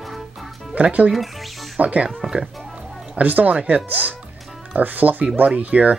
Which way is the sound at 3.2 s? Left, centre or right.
Right.